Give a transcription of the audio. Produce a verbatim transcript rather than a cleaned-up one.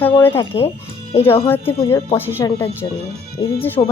করে থাকে এই জগদ্ধাত্রী পুজোর প্রসেশনটার জন্য। এই যে শোভা।